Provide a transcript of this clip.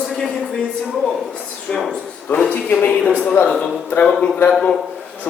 Таких як ви, є ціла область. Що я можу сказати? То не тільки ми їдемо складати, то тут треба конкретно, щоб.